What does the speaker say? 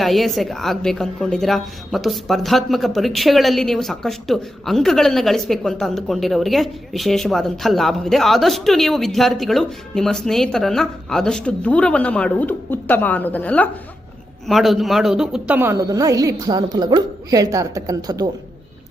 IAS ಆಗಬೇಕು ಅಂದ್ಕೊಂಡಿದ್ದೀರಾ ಮತ್ತು ಸ್ಪರ್ಧಾತ್ಮಕ ಪರೀಕ್ಷೆಗಳಲ್ಲಿ ನೀವು ಸಾಕಷ್ಟು ಅಂಕಗಳನ್ನು ಗಳಿಸಬೇಕು ಅಂತ ಅಂದುಕೊಂಡಿರೋರಿಗೆ ವಿಶೇಷವಾದಂಥ ಲಾಭವಿದೆ. ಆದಷ್ಟು ನೀವು ವಿದ್ಯಾರ್ಥಿಗಳು ನಿಮ್ಮ ಸ್ನೇಹಿತರನ್ನು ಆದಷ್ಟು ದೂರವನ್ನು ಮಾಡುವುದು ಉತ್ತಮ ಅನ್ನೋದನ್ನೆಲ್ಲ ಮಾಡೋದು ಉತ್ತಮ ಅನ್ನೋದನ್ನು ಇಲ್ಲಿ ಫಲಾನುಫಲಗಳು ಹೇಳ್ತಾ ಇರ್ತಕ್ಕಂಥದ್ದು.